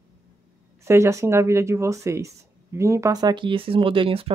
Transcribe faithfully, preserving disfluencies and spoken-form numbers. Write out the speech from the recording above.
Seja assim na vida de vocês. Vim passar aqui esses modelinhos pra